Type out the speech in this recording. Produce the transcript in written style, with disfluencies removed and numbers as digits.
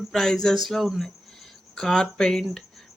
ప్రైజెస్లో ఉన్నాయి. Car paint.